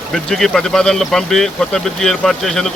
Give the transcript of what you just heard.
బ్రిడ్జికి ప్రతిపాదనలు పంపి కొత్త బ్రిడ్జి ఏర్పాటు చేసేందుకు.